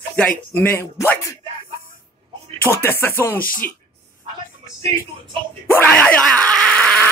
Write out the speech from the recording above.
Like, man, what? Talk that sazon shit.